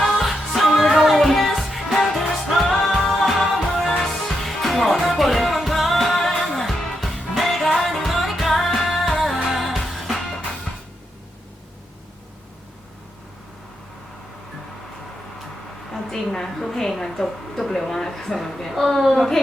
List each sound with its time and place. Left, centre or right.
0.0 s music: centre
4.4 s music: centre
6.7 s music: centre
15.9 s a sound: centre